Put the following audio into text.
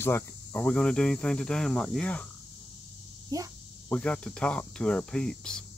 Like, are we going to do anything today? I'm like, yeah. Yeah. We got to talk to our peeps.